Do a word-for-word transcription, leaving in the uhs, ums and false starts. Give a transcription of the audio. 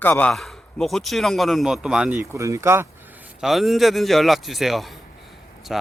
까봐 뭐 고추 이런 거는 뭐 또 많이 있고 그러니까 자, 언제든지 연락 주세요. 자.